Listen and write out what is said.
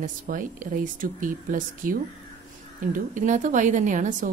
Y raise to p plus q into, ഇതിനകത്ത് Y തന്നെയാണ്. So.